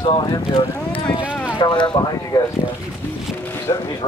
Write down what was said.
Saw him doing it. Oh my God. He's coming up behind you guys again. He's